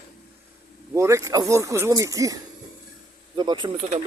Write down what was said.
Worek, a w worku złomiki. Zobaczymy, co tam.